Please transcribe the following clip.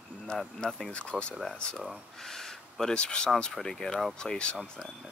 Nothing is close to that. So, but it sounds pretty good. I'll play something.